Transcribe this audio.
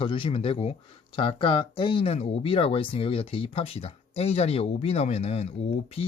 써주시면 되고, 자, 아까 A는 5B라고 했으니까 여기다 대입합시다. A 자리에 5B 넣으면은 5B.